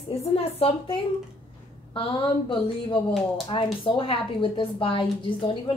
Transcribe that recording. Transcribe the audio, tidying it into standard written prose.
Isn't that something? Unbelievable. I'm so happy with this buy. You just don't even